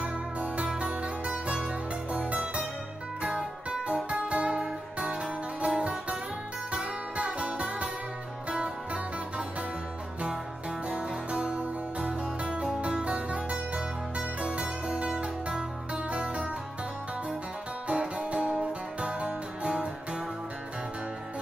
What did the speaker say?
(no speech)